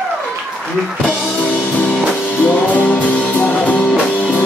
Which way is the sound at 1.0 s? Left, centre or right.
Left.